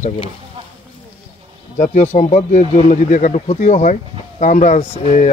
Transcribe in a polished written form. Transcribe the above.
করে জাতীয় সম্পদের জন্য যদি একটু ক্ষতিও হয় তা আমরা।